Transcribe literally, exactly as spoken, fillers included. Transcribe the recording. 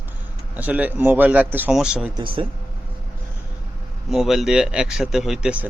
আসলে মোবাইল রাখতে সমস্যা হইতেছে, মোবাইল দিয়ে একসাথে হইতেছে।